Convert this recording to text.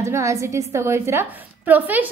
ಅದನ್ನು as it is ತಗೊಳ್ತೀರಾ. Profession.